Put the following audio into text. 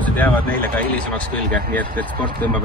Jäävad neile ka hilisemaks külge, nii et sport tõmbab.